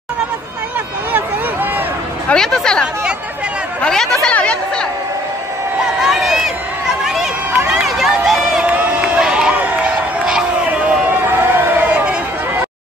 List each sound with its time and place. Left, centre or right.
2.2 s a woman's voice: centre
4.3 s chatter: centre
6.0 s a sound: centre
7.5 s run: right
7.8 s run: centre
8.5 s run: centre
10.2 s a sound: centre
11.1 s a sound: right
11.9 s chatter: centre